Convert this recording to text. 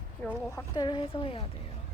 이런 거 확대를 해서 해야 돼요.